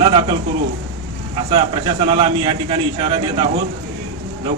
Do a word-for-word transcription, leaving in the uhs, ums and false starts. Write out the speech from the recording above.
दाखल करू असा प्रशासनाला आम्ही या ठिकाणी इशारा देत आहोत.